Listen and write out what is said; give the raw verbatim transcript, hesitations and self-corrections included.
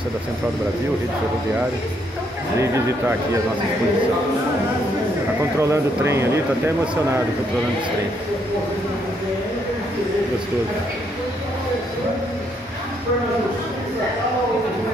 Da Central do Brasil, Rede Ferroviária, veio visitar aqui a nossa exposição. Tá controlando o trem ali, tá até emocionado controlando os trens. Gostoso.